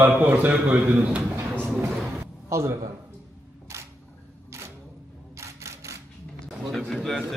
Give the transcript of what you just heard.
Farkı ortaya koydunuz. Hazır efendim. Tebrikler.